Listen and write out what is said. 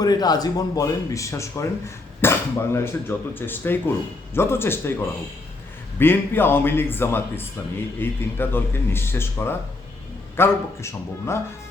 এটা আজীবন বলেন, বিশ্বাস করেন, বাংলাদেশের যত চেষ্টাই করুক, যত চেষ্টাই করা হোক, বিএনপি, আওয়ামী লীগ, জামাত ইসলামী এই তিনটা দলকে নিঃশেষ করা কারোর পক্ষে সম্ভব না।